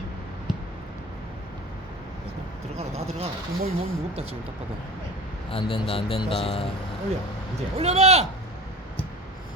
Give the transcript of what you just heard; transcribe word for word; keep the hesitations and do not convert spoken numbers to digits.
들어가라, 다 들어가라. 몸이 몸이 무겁다 지금 딱 봐도. 안 된다, 안 된다. 올려. 이제. 올려봐.